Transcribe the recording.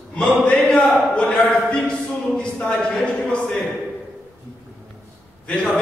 Mantenha o olhar fixo no que está diante de você. Veja.